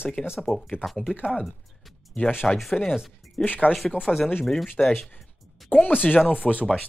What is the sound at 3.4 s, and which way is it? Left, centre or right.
Speech, left.